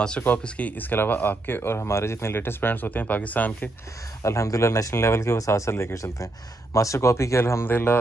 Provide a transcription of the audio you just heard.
Master copies की। इसके अलावा आपके और हमारे जितने लेटेस्ट ब्रांड्स होते हैं पाकिस्तान के, अल्हम्दुलिल्लाह नेशनल लेवल के, वो साथ साथ लेकर चलते हैं। मास्टर कॉपी के अल्हम्दुलिल्लाह।